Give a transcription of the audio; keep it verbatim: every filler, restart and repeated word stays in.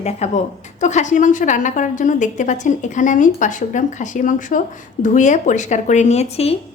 দেখাবো। তো খাসির মাংস রান্না করার জন্য দেখতে পাচ্ছেন এখানে আমি পাঁচশো গ্রাম খাসির মাংস ধুয়ে পরিষ্কার করে নিয়েছি।